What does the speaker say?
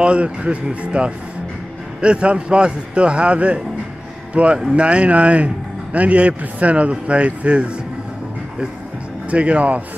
All the Christmas stuff. There's some spots that still have it, but 99, 98% of the places is taken off.